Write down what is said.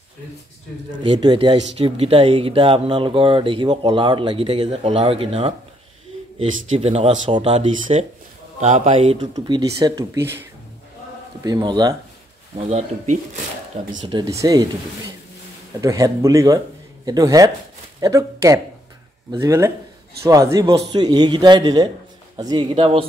এইটো এতিয়া ষ্ট্ৰিপকেইটা, এইকেইটা আপোনালোকৰ দেখিব কলাৰত লাগি থাকে যে, কলাৰৰ কিনাৰত এই ষ্ট্ৰিপ এনেকুৱা ছটা দিছে। তাৰপৰা এইটো টুপি দিছে, টুপি মজা মজা টুপি। তাৰপিছতে দিছে এইটো টুপি, এইটো হেট বুলি কয়, এইটো হেট, এইটো কেপ, বুজি পালে? চ' আজি বস্তু এইকেইটাই দিলে, আজি এইকেইটা বস্তু।